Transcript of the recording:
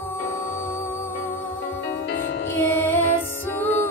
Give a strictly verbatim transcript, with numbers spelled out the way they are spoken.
Yesus.